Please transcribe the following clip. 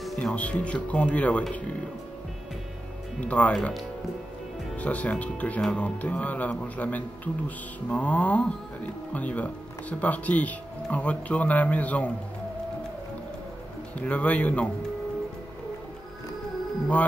Et ensuite, je conduis la voiture. Drive. Ça, c'est un truc que j'ai inventé. Voilà, bon, je l'amène tout doucement. Allez, on y va. C'est parti. On retourne à la maison. Qu'il le veuille ou non. Voilà.